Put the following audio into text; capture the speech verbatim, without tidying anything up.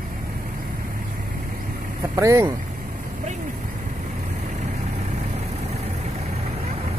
Spring. Spring.